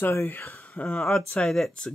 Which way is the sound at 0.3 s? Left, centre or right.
Left.